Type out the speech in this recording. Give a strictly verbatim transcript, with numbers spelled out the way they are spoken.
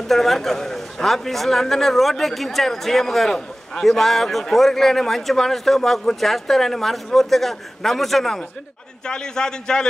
వరకు ఆఫీసులు అందరినీ రోడ్డు ఎక్కించారు సీఎం గారు. ఇది మా యొక్క కోరికలేని మంచి మనసుతో మాకు చేస్తారని మనస్ఫూర్తిగా నమ్ముతున్నాము. సాధించాలి, సాధించాలి.